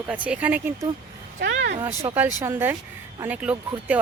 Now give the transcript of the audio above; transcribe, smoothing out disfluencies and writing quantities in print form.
আছে এখানে কিন্তু সকাল সন্ধ্যায় অনেক লোক ঘুরতে।